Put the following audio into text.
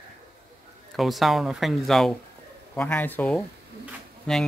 Cầu sau là phanh dầu, có hai số, nhanh.